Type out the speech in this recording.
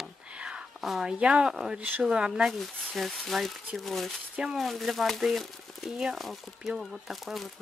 Я решила обновить свою питьевую систему для воды и купила вот такой вот.